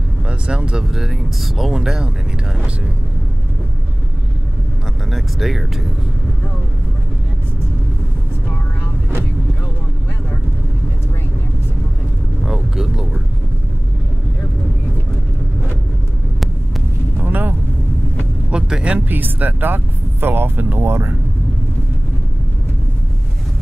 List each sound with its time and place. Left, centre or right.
0.3 s speech: centre
0.9 s speech: centre
5.1 s speech: centre
12.4 s vehicle: centre
17.2 s vehicle: right
18.5 s vehicle: centre
18.9 s speech: right